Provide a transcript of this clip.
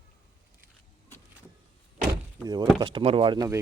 ఇది ఎవరు కస్టమర్ వాడిన.